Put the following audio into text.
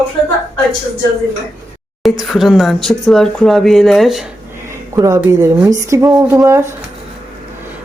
Sofrada açılacağız yine. Evet, fırından çıktılar kurabiyeler. Kurabiyeler mis gibi oldular.